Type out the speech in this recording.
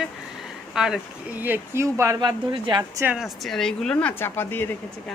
আর ইয়ে কিউ বারবার ধরে যাচ্ছে আর আসছে। আর এইগুলো না চাপা দিয়ে রেখেছে কেন?